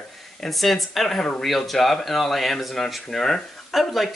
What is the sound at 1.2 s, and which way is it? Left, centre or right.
Speech, centre.